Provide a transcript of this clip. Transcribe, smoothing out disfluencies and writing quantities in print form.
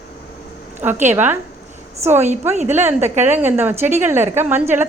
ஓகேவா? ஸோ இப்போ இதில் இந்த கிழங்கு, இந்த செடிகளில் இருக்க மஞ்சளை